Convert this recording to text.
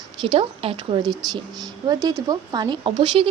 সেটাও অ্যাড করে দিচ্ছি। এবার দিয়ে দেবো পানি। অবশ্যই।